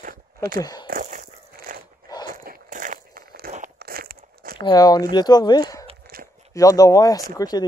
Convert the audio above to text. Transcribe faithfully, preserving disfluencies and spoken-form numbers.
Ok. Euh, on est bientôt arrivé. J'ai hâte de voir c'est quoi qu'il y a.